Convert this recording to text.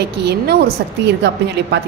என்ன ஒரு சக்தி இருக்குது அப்படின்னு சொல்லி பார்த்தீங்கன்னா.